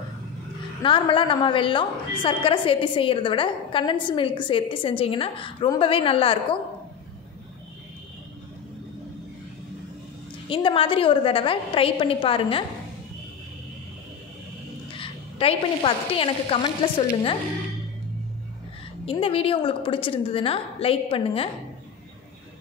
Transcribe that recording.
நார்மலாக நம்ம வெல்லம் சர்க்கரை சேர்த்து செய்கிறத விட கண்டென்ஸ் மில்க் சேர்த்து செஞ்சிங்கன்னா ரொம்பவே நல்லாயிருக்கும். இந்த மாதிரி ஒரு தடவை ட்ரை பண்ணி பாருங்கள். ட்ரை பண்ணி பார்த்துட்டு எனக்கு கமெண்ட்டில் சொல்லுங்கள். இந்த வீடியோ உங்களுக்கு பிடிச்சிருந்ததுன்னா லைக் பண்ணுங்கள்.